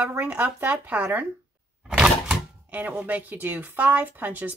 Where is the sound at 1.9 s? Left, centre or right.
Centre.